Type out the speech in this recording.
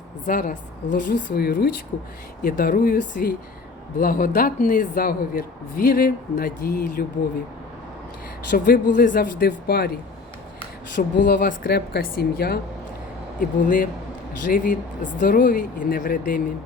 Зараз ложу свою ручку і дарую свій благодатний заговір віри, надії, любові. Щоб ви були завжди в парі, щоб була у вас крепка сім'я і були живі, здорові і невредимі.